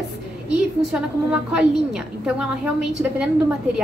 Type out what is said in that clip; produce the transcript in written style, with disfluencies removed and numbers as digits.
E funciona como uma colinha, então ela realmente, dependendo do material,